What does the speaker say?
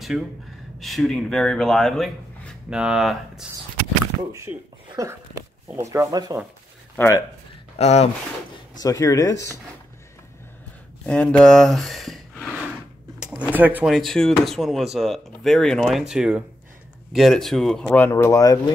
Shooting very reliably. Nah, it's, oh shoot, almost dropped my phone. All right, so here it is. And the Tech 22, this one was very annoying to get it to run reliably.